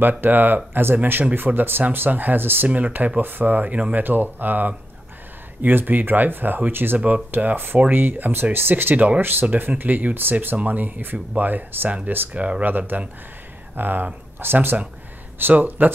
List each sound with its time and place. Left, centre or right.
0.2 s speech: right
2.7 s speech: right
8.9 s speech: right
9.2 s speech: right